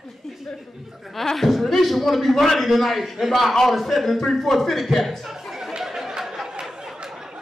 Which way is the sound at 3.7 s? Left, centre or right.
Centre.